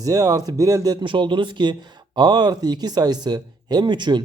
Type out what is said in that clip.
Z artı 1 elde etmiş oldunuz ki A artı 2 sayısı hem 3'ün.